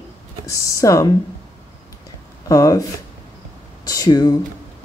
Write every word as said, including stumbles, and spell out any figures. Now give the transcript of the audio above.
Sum of two.